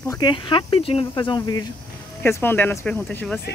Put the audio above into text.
Porque rapidinho eu vou fazer um vídeo respondendo as perguntas de vocês.